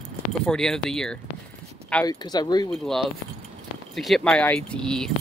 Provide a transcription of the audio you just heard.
before the end of the year. Because I really would love to get my ID.